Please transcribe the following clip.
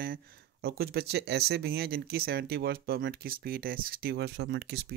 हैं और कुछ बच्चे ऐसे भी हैं जिनकी 70 वर्ड्स पर मिनट की स्पीड है, 60 वर्ड्स पर मिनट की स्पीड।